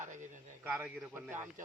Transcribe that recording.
कारागिरी पण नाही. आमच्या.